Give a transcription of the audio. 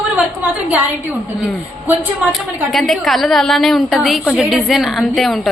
Work మాత్రం guarantee ఉంటుంది. కొంచెం మాత్రం మనకి అటు ఇటు అంతే. కలర్ అలానే ఉంటది, కొంచెం shade design అంతే.